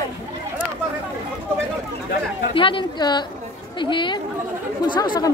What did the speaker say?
Tihianin hei hi hmun hrang hrang.